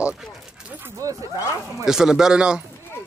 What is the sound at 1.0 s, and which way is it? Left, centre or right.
Speech, right.